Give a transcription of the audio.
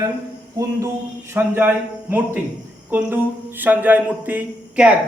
Kundu Sanjay Murthy, Kundu Sanjay Murthy, CAG.